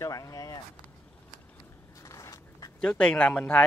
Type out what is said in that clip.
Cho bạn nghe nha. Trước tiên là mình thay.